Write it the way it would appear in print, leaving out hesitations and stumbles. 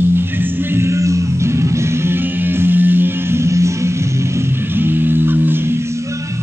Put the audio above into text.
(no speech)